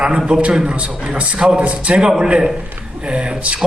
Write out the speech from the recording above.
아는 법조인으로서 우리가 스카우트해서 제가 원래.